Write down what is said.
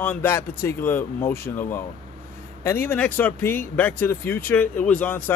On that particular motion alone. And even XRP, Back to the Future, it was onside.